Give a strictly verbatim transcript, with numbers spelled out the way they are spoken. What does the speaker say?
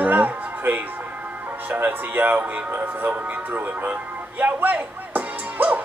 It's crazy. Shout out to Yahweh, man, for helping me through it, man. Yahweh! Woo!